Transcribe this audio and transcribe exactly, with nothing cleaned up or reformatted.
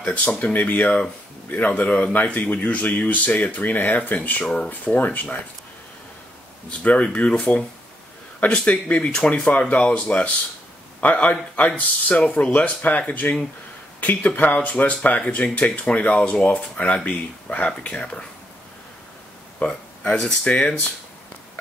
That's something maybe, uh, you know, that a knife that you would usually use, say, a three and a half inch or four inch knife. It's very beautiful. I just think maybe twenty-five dollars less. I, I'd, I'd settle for less packaging, keep the pouch, less packaging, take twenty dollars off, and I'd be a happy camper. But as it stands,